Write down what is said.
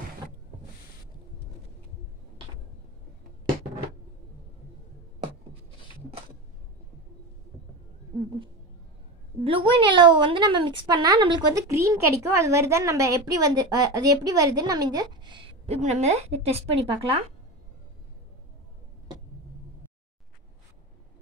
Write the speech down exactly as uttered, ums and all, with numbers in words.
Blue and yellow வந்து நம்ம mix பண்ணால் நம்மளுக்கு வந்து க்ரீன் கிடைக்கும். அது வருதான்னு நம்ம எப்படி வந்து அது எப்படி வருதுன்னு நம்ம இந்த இப்போ நம்ம டெஸ்ட் பண்ணி பார்க்கலாம்.